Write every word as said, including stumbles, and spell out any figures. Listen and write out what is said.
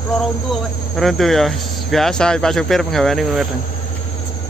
Loro untu kowe. Runtuh ya. Biasa Pak supir penggaweane ngono kadang.